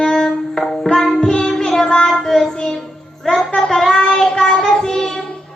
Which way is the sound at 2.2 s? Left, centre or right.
Centre.